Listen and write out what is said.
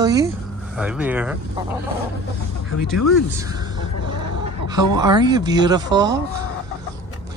Hi, Mayor. How we doing? How are you, beautiful?